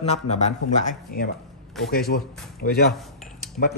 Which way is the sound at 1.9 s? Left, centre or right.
Left.